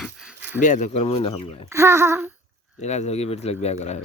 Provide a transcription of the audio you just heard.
বিয়া তো করমুই না আমরা। এরা ঝগি বেটি বিয়া করা হবে।